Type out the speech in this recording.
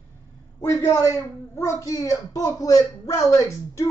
We've got a rookie booklet relics.